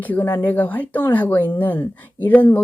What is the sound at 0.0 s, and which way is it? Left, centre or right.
Speech, left.